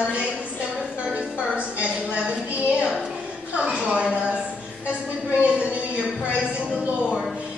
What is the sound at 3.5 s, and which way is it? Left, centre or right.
Speech, right.